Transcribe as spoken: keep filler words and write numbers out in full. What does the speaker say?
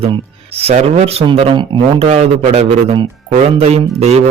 Server Sundaram மூன்றாவது பட விருதும், குழந்தையும் தெய்வ.